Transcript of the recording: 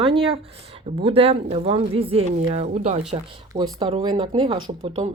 Буде вам везіння, удача. Ось старовинна книга, щоб потім.